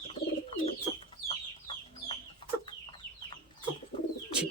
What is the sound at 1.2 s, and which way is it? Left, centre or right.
Chicken, centre.